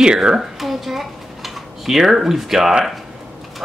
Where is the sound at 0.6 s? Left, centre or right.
Centre.